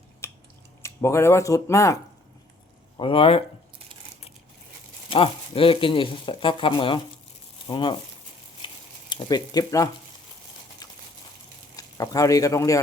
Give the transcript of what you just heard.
บอกเลยว่าสุดมาก อร่อย อ่ะเดี๋ยวจะกินอีกสักคำหน่อยเนาะ ผมก็ จะปิดคลิปเนาะ กับข้าวดีก็ต้องเรียก